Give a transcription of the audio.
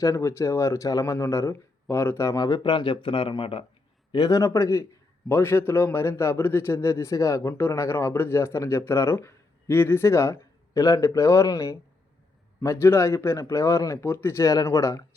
స్టాండ్కి వచ్చేవారు చాలామంది ఉన్నారు. వారు తమ అభిప్రాయం చెప్తున్నారన్నమాట. ఏదైనప్పటికీ భవిష్యత్తులో మరింత అభివృద్ధి చెందే దిశగా గుంటూరు నగరం అభివృద్ధి చేస్తారని చెప్తున్నారు. ఈ దిశగా ఇలాంటి ఫ్లైఓవర్లని, మధ్యలో ఆగిపోయిన ఫ్లైఓవర్లని పూర్తి చేయాలని కూడా.